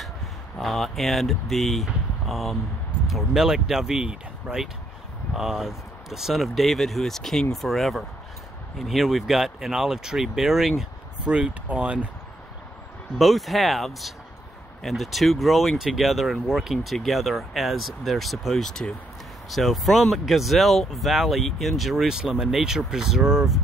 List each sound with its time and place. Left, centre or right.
0.6 s speech: centre
11.2 s speech: centre
13.2 s speech: centre